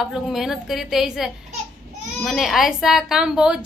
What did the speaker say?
आप लोग मेहनत करिए तो ऐसे माने ऐसा काम बहुत।